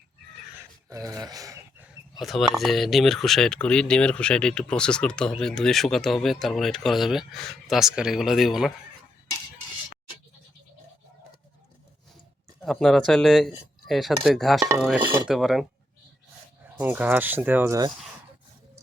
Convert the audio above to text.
অথবা এই যে ডিমের খোসা এড করি। ডিমের খোসা এটা একটু প্রসেস করতে হবে, ধুয়ে শুকাতে হবে, তারপরে এড করা যাবে। তো আজকে আর এগুলো দিব না। আপনারা চাইলে এর সাথে ঘাসও এড করতে পারেন, ঘাস দেওয়া যায়।